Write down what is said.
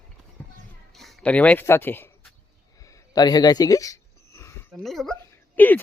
તારી વાઈફ સાથે તારી હગાઈ થઈ ગઈ? તને નહીં ખબર?